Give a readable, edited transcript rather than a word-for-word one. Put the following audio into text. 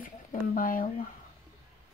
Bile.